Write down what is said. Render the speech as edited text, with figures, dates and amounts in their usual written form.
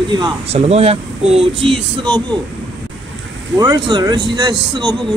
地方？什么东西啊？国际事故部，我儿子儿媳在事故部工。